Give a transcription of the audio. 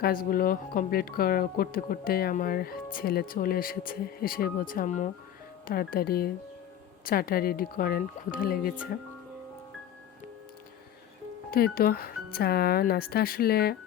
কাজগুলো কমপ্লিট করতে করতে আমার ছেলে চলে এসেছে। এসে বলছে, আম্মু তাড়াতাড়ি চাটা রেডি করেন, ক্ষুধা লেগেছে। তো এই তো চা নাস্তা। আসলে